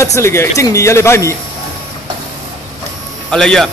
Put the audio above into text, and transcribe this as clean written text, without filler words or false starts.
Tsülige, jingmi yale bai mi. Alaya.